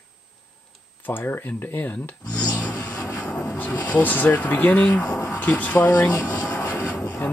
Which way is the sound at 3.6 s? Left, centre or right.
Left.